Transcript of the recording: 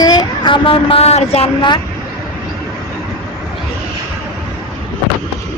আমার মা আর জান্না।